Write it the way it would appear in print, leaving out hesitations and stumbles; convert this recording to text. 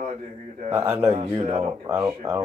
No idea who your dad is. I know you don't. I don't.